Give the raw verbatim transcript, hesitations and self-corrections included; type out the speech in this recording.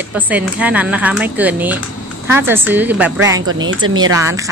เปอร์เซ็นต์แค่นั้นนะคะ ไม่เกินนี้ ถ้าจะซื้อแบบแรงกว่านี้จะมีร้านขาย